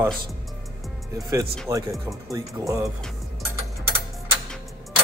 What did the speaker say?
It fits like a complete glove.